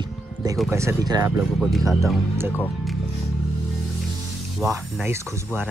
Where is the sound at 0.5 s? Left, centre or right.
Centre.